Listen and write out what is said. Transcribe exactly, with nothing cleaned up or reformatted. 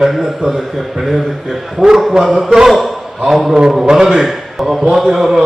ಕಣ್ಣೆತ್ತೋದಕ್ಕೆ, ಬೆಳೆಯೋದಕ್ಕೆ ಪೂರಕವಾದದ್ದು ಹಾವನೂರು ವರದಿ. ಮೋದಿಯವರು.